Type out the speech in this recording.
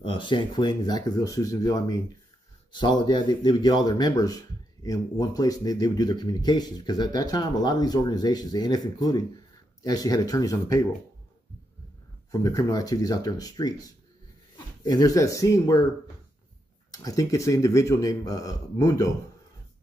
San Quentin, Vacaville, Susanville. I mean, Soledad, they would get all their members in one place and they would do their communications, because at that time, a lot of these organizations, the NF included, actually had attorneys on the payroll from the criminal activities out there in the streets. And there's that scene where I think it's an individual named Mundo.